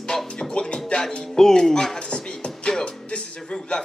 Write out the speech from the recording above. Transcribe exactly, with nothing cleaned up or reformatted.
But you're calling me daddy. Ooh. If I had to speak, girl, this is a real life.